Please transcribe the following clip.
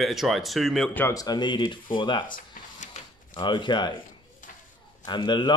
It a try. 2 milk jugs are needed for that. Okay. And the